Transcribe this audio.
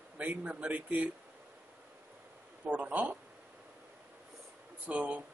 Main மெமரிக்கு போடணும். So.